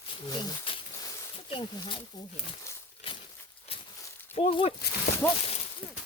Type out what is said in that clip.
เก่ง เก่งที่หาอีปูเห็น โอ้ยโอ้ย